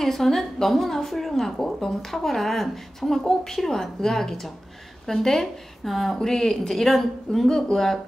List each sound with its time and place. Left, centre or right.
0.0 s a woman's voice: centre